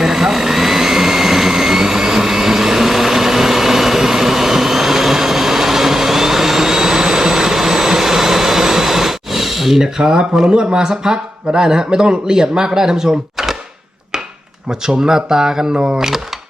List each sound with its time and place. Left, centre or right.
0.0 s vehicle: centre
14.7 s speech: centre